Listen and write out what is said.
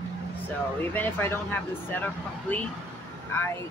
So even if I don't have the setup complete, I